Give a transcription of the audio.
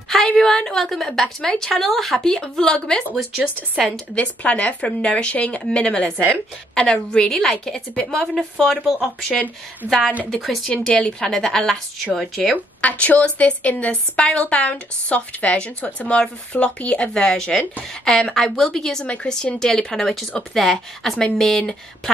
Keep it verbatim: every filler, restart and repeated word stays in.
Hi everyone, welcome back to my channel. Happy Vlogmas. I was just sent this planner from Nourishing Minimalism and I really like it. It's a bit more of an affordable option than the Christian Dailly planner that I last showed you. I chose this in the spiral bound soft version, so it's a more of a floppy version. Um, I will be using my Christian Dailly planner, which is up there, as my main planner.